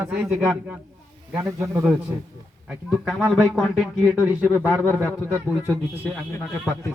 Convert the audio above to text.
আছে, এই যে গানের জন্য রয়েছে। কিন্তু কামাল ভাই কন্টেন্ট ক্রিয়েটর হিসেবে বারবার ব্যর্থতার পরিচয় দিচ্ছে, আমি ওনাকে পারতেছি।